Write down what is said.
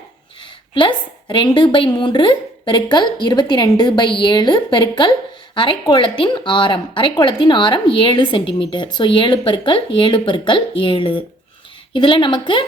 Plus 2/3 பெருக்கல் 22/7 பெருக்கல் அரைக்கோளத்தின் ஆரம். அரைக்கோளத்தின் ஆரம் 7 சென்டிமீட்டர். ஸோ 7 பெருக்கல் 7 பெருக்கல் 7. இதில் நமக்கு